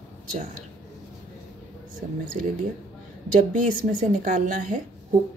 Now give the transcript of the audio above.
4, सब में से ले लिया। जब भी इसमें से निकालना है हुक।